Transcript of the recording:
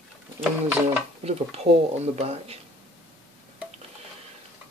And there's a bit of a port on the back.